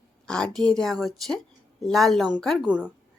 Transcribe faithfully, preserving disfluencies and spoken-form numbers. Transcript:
আর দিয়ে দেওয়া হচ্ছে লাল লঙ্কার গুঁড়ো।